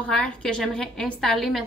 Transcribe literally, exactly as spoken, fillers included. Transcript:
Horaire que j'aimerais installer.